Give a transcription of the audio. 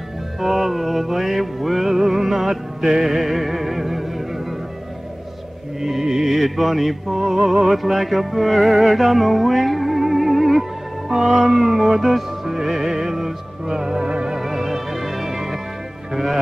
Follow they will not dare. Speed, bonny boat, like a bird on the wing, onward the sailors cry.